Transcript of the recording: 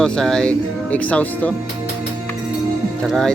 Sa exhaust to. Tsaka.